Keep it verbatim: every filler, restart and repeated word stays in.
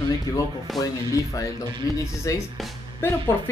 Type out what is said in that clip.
No me equivoco, fue en el I F A del dos mil dieciséis, pero por fin.